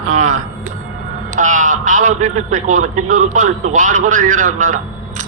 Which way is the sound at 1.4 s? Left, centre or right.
Right.